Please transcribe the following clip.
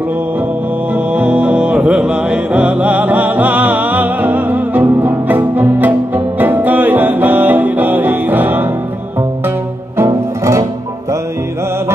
Flor, la, la, la, la, la. La, la, la, la, la.